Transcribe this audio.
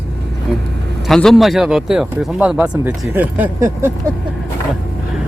잔손맛이라도 어때요? 그래 손맛은 봤으면 됐지.